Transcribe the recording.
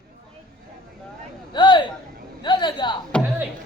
ஏய், என்ன? ஏய்.